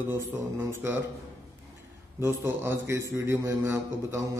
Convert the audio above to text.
दोस्तों नमस्कार। दोस्तों आज के इस वीडियो में मैं आपको बताऊंगा।